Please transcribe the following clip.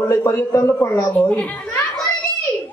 नहीं परिए तब न प्रणाम होई।